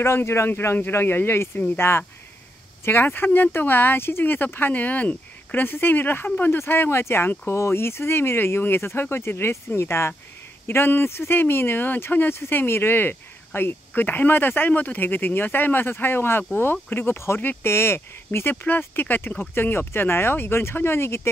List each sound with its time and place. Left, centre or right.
0.0 s speech: left